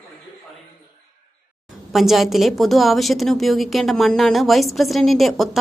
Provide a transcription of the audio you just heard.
പഞ്ചായത്തിലെ പൊതു ആവശ്യത്തിന് ഉപയോഗിക്കേണ്ട മണ്ണാണ് വൈസ് പ്രസിഡന്റിന്റെ.